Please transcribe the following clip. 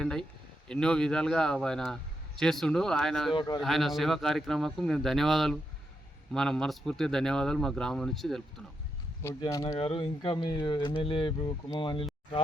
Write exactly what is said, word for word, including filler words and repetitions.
అయి ఎన్నో విధాలుగా ఆయన చేస్తుండు. ఆయన ఆయన సేవా కార్యక్రమంకు మేము ధన్యవాదాలు, మన మనస్ఫూర్తిగా ధన్యవాదాలు మా గ్రామం నుంచి తెలుపుతున్నాం. ఓకే అన్నగారు, ఇంకా మీ ఎమ్మెల్యే ఇప్పుడు కుంభం అనిల్.